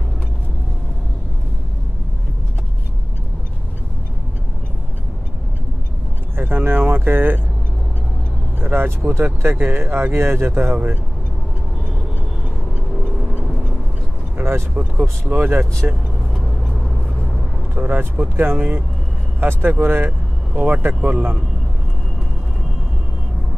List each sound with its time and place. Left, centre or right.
6.3 s speech: right
8.5 s vehicle: right
9.1 s speech: right
14.4 s vehicle: right
14.8 s speech: right
15.8 s speech: right
17.8 s speech: right
18.6 s speech: right
19.4 s speech: right
20.1 s vehicle: right
20.8 s speech: right